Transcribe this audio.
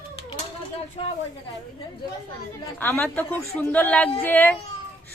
আমার তো খুব সুন্দর লাগছে।